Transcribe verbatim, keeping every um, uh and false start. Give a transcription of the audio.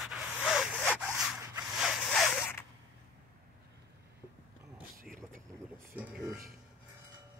Oh, see, look at the little fingers.